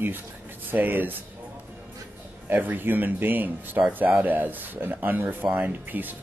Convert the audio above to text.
You could say is every human being starts out as an unrefined piece of